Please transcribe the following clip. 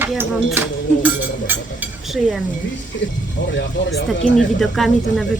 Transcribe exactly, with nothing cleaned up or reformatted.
Przyjemnie. Z takimi widokami to nawet.